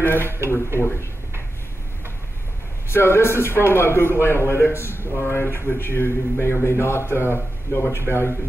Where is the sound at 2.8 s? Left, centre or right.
Left.